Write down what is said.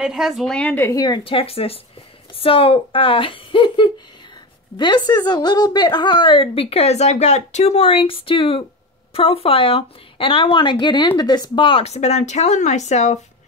It has landed here in Texas. So this is a little bit hard because I've got two more inks to profile and I want to get into this box, but I'm telling myself